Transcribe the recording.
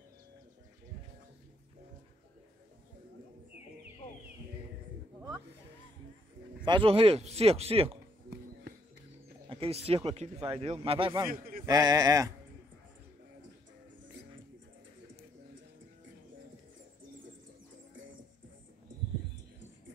Faz o rio, circo, circo. Aquele círculo aqui que vai, deu? Mas vai, vai. É.